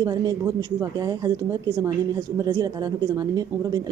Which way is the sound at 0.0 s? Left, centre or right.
Centre.